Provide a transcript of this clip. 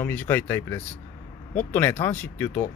短いタイプです。もっとね、短肢っていうと